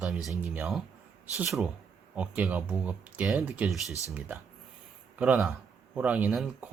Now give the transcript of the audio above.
부담이 생기며 스스로 어깨가 무겁게 느껴질 수 있습니다. 그러나 호랑이는